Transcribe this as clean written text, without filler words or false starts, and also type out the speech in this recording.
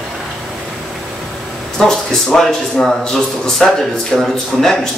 Знову ж таки, ссилаючись на жорстокосердя людське, на людську неміч,